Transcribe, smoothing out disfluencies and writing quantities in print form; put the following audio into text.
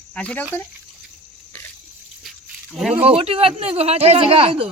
આ સેટ આવતો ને? ખોટી વાત નહીં, સાચી વાત એ જીગા. કહી દો.